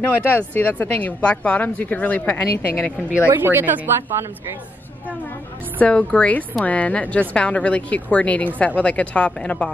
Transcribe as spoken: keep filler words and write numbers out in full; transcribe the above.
No, it does. See, that's the thing. You have black bottoms, you could really put anything and it can be like Where'd you get those black bottoms, Grace? So Gracelyn just found a really cute coordinating set with like a top and a bottom.